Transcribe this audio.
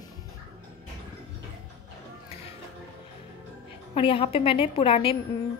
और यहाँ पे मैंने पुराने